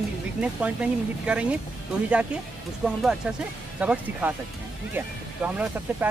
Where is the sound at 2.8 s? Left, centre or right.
Centre.